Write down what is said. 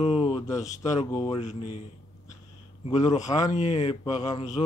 د سترګو وژني، ګلرخان یې په غمزو.